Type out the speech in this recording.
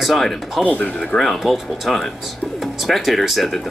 Side and pummeled him to the ground multiple times. Spectators said that the